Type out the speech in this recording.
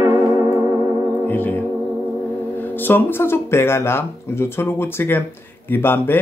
Ile. So uma uthatha ukubheka la, uzothola ukuthi ke ngibambe.